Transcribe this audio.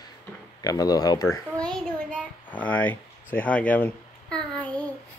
Got my little helper. Why do that? Hi. Say hi, Gavin. Hi.